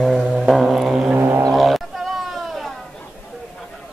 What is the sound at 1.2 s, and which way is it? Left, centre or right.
Didgeridoo, right.